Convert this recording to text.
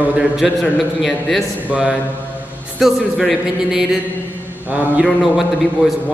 Their judges are looking at this, but still seems very opinionated. You don't know what the Bboys